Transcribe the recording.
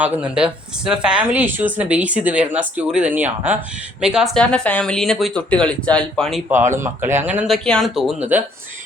ആകുന്നുണ്ട്. Cinema family ഇഷ്യൂസിനെ base ചെയ്ത് വരുന്ന സ്റ്റോറി തന്നെയാണ്. മെഗാസ്റ്റാറിന്റെ ഫാമിലീനെ പോയി തൊട്ട് കളിച്ചാൽ പണി പാളും മക്കളെ, അങ്ങനെ എന്തൊക്കെയാണ് തോന്നുന്നത്.